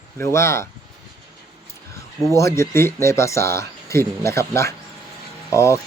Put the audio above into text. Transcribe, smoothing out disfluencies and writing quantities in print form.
หรือว่า Bubuh jeti ในภาษาถิ่นนะครับนะ โอเค